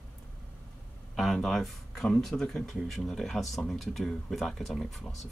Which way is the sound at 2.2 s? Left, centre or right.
Centre.